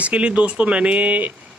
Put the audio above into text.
इसके लिए दोस्तों मैंने